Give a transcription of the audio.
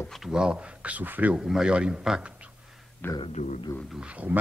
Portugal que sofreu o maior impacto dos romanos.